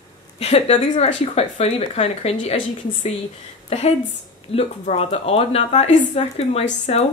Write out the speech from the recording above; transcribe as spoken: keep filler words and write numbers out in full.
Now these are actually quite funny but kind of cringy. As you can see, the heads look rather odd. Now that is Zach and myself.